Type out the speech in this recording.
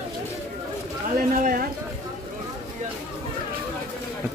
लेना यार।